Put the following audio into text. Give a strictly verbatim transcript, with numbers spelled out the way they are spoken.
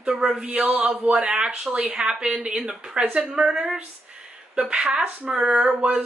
The reveal of what actually happened in the present murders. The past murder was